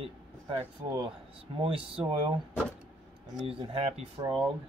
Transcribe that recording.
Packed full of moist soil. I'm using Happy Frog.